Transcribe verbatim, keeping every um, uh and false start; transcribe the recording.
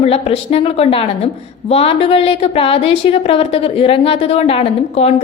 പ്രശ്നങ്ങൾ കൊണ്ടാണെന്നും വാർഡുകളിലേക്ക് പ്രാദേശിക പ്രവർത്തകർ ഇറങ്ങാത്തതുകൊണ്ടാണെന്നും കോൺഗ്രസ്.